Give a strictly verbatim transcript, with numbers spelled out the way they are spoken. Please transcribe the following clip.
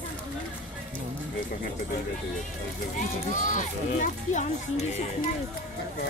Wäre doch nicht bei dem Wetter jetzt. Also, Ich mag die anziehen, die ist so cool.